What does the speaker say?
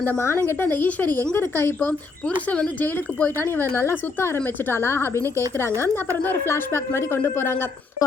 அந்த மானங்கெட்ட அந்த ஈஸ்வரி எங்கே இருக்கா இப்போ? புருஷன் வந்து ஜெயிலுக்கு போயிட்டான்னு இவன் நல்லா சுத்த ஆரம்பிச்சிட்டாளா அப்படின்னு கேட்குறாங்க. அப்புறம் வந்து ஒரு ஃப்ளாஷ்பேக் மாதிரி கொண்டு போகிறாங்க.